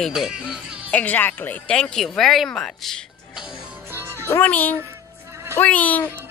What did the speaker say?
Exactly. Thank you very much. Morning. Morning.